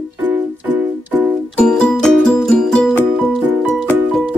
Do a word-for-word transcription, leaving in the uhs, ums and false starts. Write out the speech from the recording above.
(no speech)